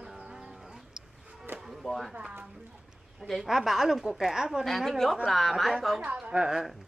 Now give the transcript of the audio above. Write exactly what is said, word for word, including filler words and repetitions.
Bún bò. Cái gì? À, bỏ luôn cục kẻ vô. Đang thiết dốt là máy con. Ờ ờ.